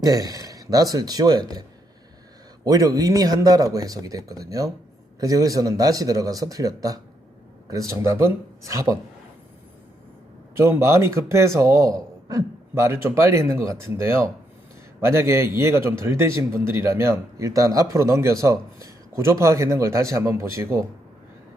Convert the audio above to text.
네, not을 지워야 돼. 오히려 의미한다라고 해석이 됐거든요. 그래서 여기서는 not이 들어가서 틀렸다. 그래서 정답은 4번. 좀 마음이 급해서 말을 좀 빨리 했는 것 같은데요. 만약에 이해가 좀 덜 되신 분들이라면 일단 앞으로 넘겨서 구조 파악했는 걸 다시 한번 보시고.